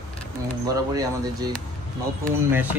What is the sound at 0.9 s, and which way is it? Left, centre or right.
Speech, centre.